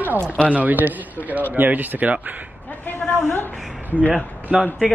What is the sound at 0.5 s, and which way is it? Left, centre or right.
Speech, right.